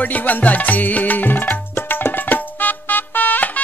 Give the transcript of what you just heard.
ஓடி வந்தாச்சு.